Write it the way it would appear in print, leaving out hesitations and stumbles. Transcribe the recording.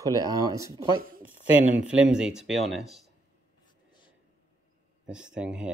Pull it out. It's quite thin and flimsy, to be honest. This thing here.